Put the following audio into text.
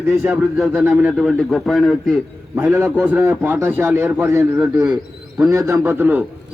దేశాభివృద్ధి జరుగుతుందని నమ్మినటువంటి గొప్ప వ్యక్తి, మహిళల కోసమే పాఠశాల ఏర్పాటు చేసినటువంటి పుణ్య దంపతులు.